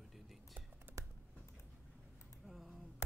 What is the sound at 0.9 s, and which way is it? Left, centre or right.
Computer keyboard, right.